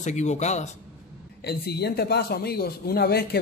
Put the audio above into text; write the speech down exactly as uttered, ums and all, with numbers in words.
Equivocadas. El siguiente paso, amigos, una vez que